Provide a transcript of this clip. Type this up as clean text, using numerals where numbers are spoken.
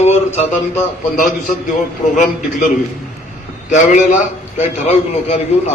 साधारणतः 15 दिवसात programme declare होईल, त्यावेळेला काही ठराविक लोकांना घेऊन.